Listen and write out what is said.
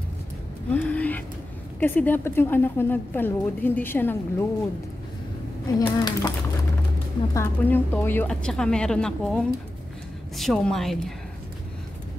Ay, kasi dapat yung anak ko nagpa-load, hindi siya nag-load. Ayan. Natapon yung toyo at saka meron akong siomai.